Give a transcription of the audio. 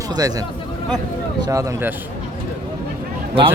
চাইছেন? চা দাম 150।